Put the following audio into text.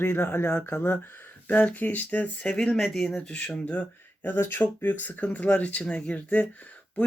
Alakalı belki işte sevilmediğini düşündü ya da çok büyük sıkıntılar içine girdi. Bu